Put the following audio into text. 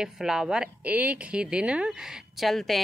Flower एक ही दिन चलते हैं।